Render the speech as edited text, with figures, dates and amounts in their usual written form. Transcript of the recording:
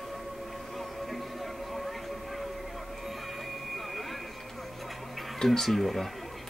Didn't see you up there.